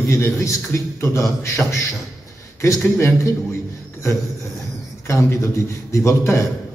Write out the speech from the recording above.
Viene riscritto da Sciascia, che scrive anche lui Candido di Voltaire.